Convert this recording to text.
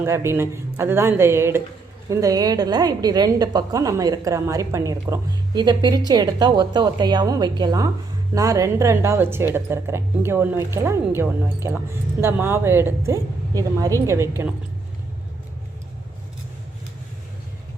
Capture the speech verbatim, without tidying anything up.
அப்படின்னு. அதுதான் இந்த ஏடு. இந்த ஏடில் இப்படி ரெண்டு பக்கம் நம்ம இருக்கிற மாதிரி பண்ணியிருக்கிறோம். இதை பிரித்து எடுத்தால் ஒத்த ஒத்தையாகவும் வைக்கலாம். நான் ரெண்டு ரெண்டாக வச்சு எடுத்துருக்கிறேன். இங்கே ஒன்று வைக்கலாம், இங்கே ஒன்று வைக்கலாம். இந்த மாவை எடுத்து இது மாதிரி இங்கே வைக்கணும்.